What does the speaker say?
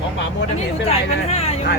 ของหมาโมด อันนี้หนูจ่าย1,500ยัง